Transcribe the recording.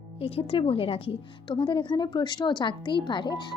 এক্ষেত্রে বলে রাখি, তোমাদের এখানে প্রশ্ন জাগতেই পারে।